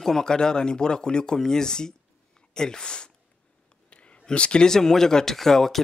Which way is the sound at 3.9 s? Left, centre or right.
Left.